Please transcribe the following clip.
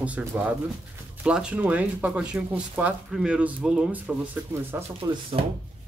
Conservado. Platinum End, pacotinho com os 4 primeiros volumes para você começar a sua coleção.